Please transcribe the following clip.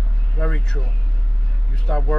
Very true. You start worrying.